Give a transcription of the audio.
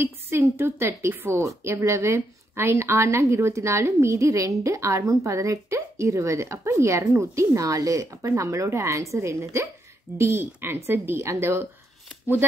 6 into 34 எவ்வளவு? 6 4 24, மீதி 2, 6 3 18, 20. அப்போ 204. அப்போ நம்மளோட ஆன்சர் என்னது? D. Answer D. அந்த முதல்.